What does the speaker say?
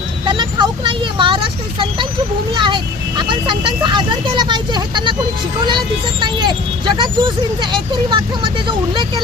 त्यांना ठाऊक नाहीये. महाराष्ट्र ही संतांची भूमी आहे, आपण संतांचा आदर केला पाहिजे, हे त्यांना कोणी शिकवलेलं दिसत नाहीये. जगद्गुरु श्रींच्या एकेरी वाक्यामध्ये जो उल्लेख केला.